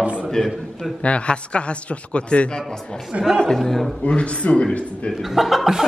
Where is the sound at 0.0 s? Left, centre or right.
Right.